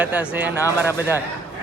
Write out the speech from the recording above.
હતા છે અને અમારા બધા.